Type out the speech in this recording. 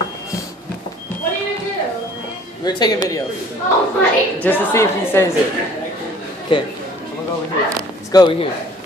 What are you gonna do? We're taking video. Oh my Just to see if he says it. Okay, I'm gonna go over here. Let's go over here.